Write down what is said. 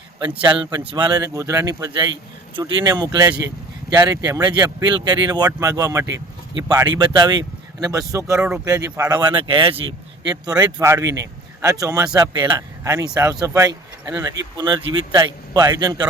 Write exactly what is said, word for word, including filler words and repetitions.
પંચાલ પંચમહાલ અને ગોધરાની પ્રજાએ ચૂંટીને મોકલ્યા છે, ત્યારે તેમણે જે અપીલ કરીને વોટ માગવા માટે એ પાડી બતાવી અને બસો કરોડ રૂપિયા જે ફાળવવાના કહ્યા છે એ ત્વરિત ફાળવીને આ ચોમાસા પહેલાં આની સાફ સફાઈ અને નદી પુનર્જીવિત થાય તો આયોજન કરવા.